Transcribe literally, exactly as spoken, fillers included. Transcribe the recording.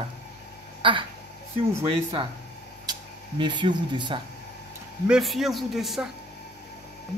Ah, si vous voyez ça, méfiez-vous de ça. Méfiez-vous de ça.